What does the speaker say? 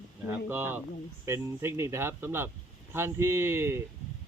นะครับก็เป็นเทคนิคนะครับสำหรับท่านที่